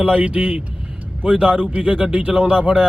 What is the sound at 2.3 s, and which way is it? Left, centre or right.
Speech, right.